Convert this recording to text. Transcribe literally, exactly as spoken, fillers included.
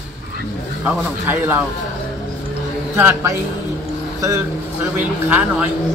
เขาก็ต้องใช้เรา ชาติไป เซอร์ survey ลูกค้าหน่อย